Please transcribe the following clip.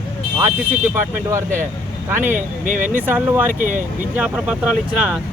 RTC department వారిదే. కానీ మేము ఎన్నిసార్లు వారికి విజ్ఞాపన పత్రాలు ఇచ్చినా